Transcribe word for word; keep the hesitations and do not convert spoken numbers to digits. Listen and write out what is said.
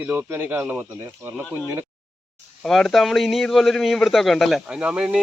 തിലോപ്പിയാണ് ഈ കാണുന്ന മൊത്തം. ദേ ഒരെണ്ണം കുഞ്ഞിനെ. അപ്പൊ അടുത്ത നമ്മൾ ഇനി ഇതുപോലൊരു മീൻ പിടുത്തമൊക്കെ ഉണ്ടല്ലേ? അതിന് നമ്മ ഇനി.